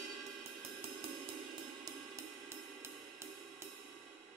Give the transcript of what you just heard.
(no speech)